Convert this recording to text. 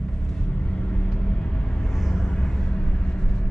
(no speech)